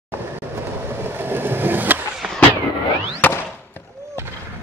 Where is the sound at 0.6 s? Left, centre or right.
Right.